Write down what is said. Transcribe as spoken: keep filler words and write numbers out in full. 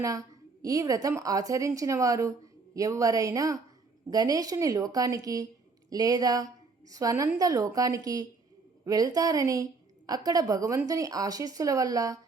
ఈ వ్రతం ఆచరించిన వారు ఎవ్వరైనా గణేశుని లోకానికి లేదా స్వనంద లోకానికి వెళ్తారని, అక్కడ భగవంతుని ఆశీస్సుల వల్ల.